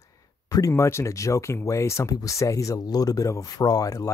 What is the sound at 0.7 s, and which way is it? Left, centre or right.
Speech, left.